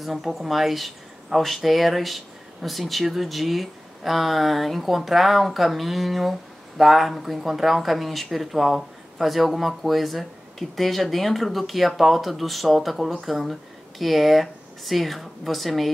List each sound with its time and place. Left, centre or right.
0.0 s speech: centre